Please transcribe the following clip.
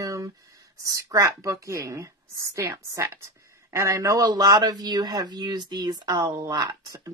Scrapbooking stamp set. And I know a lot of you have used these a lot.